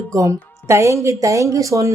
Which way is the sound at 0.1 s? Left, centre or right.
Right.